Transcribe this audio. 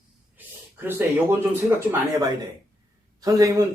글쎄, 요건 좀 생각 좀 많이 해봐야 돼. 선생님은.